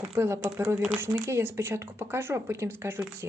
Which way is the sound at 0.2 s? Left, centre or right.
Right.